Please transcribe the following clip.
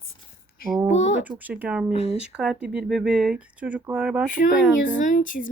Oo, bu da çok şekermiş. Kalpli bir bebek. Çocuklar, ben çok Şunun beğendim. yüzünü çizmek.